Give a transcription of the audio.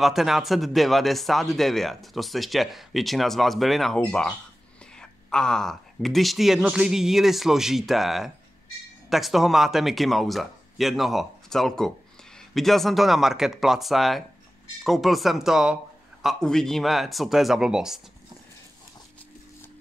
1999, to jste ještě většina z vás byli na houbách. A když ty jednotlivý díly složíte, tak z toho máte Mickey Mouse. Jednoho v celku. Viděl jsem to na Marketplace, koupil jsem to a uvidíme, co to je za blbost.